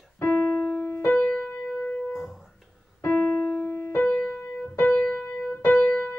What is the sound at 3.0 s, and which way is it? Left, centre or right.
Keyboard, left.